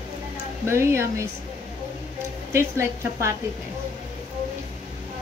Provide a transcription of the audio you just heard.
Very yummy. Tastes like chapati, guys.